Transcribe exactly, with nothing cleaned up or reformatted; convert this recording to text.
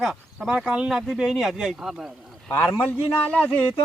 તમારા કાલની આજની બેયની હાજરી આવી. હા, બરાબર. ભારમલજી ના આલ્યા છે એ તો.